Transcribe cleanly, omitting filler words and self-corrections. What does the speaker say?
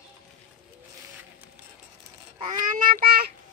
Pangan apa?